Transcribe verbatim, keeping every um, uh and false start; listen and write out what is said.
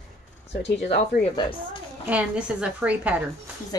So it teaches all three of those. And this is a free pattern. It's a